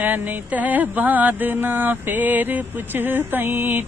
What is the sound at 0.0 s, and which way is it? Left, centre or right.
Mantra, right.